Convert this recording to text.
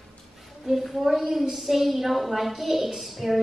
Before you say you don't like it, experience.